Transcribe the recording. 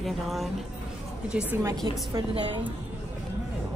It on. Did you see my kicks for today?